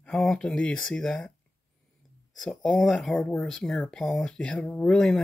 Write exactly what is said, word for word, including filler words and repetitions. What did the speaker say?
How often do you see that? So all that hardware is mirror polished. You have a really nice